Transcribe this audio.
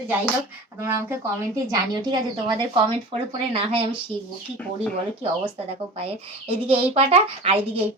যাই হোক, তোমরা আমাকে কমেন্টে জানিও, ঠিক আছে? তোমাদের কমেন্ট পড়ে পড়ে না হয় আমি শিখবো। কি করি বলো, কি অবস্থা দেখো পায়ের, এদিকে এই পাটা আর এদিকে এই।